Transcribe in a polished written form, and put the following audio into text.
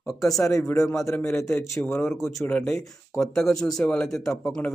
ఒక్కసారి వీడియో మాత్రం మీరైతే చివరి వరకు చూడండి. కొత్తగా చూసే వాళ్ళైతే తప్పకుండా.